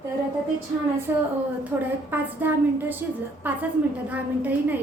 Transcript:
तर आता ते छान असं थोडं एक 5-10 मिनटं शिजलं, 5च मिनटं, 10 मिनटंही नाही.